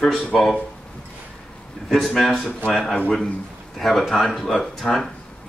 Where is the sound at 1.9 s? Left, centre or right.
Centre.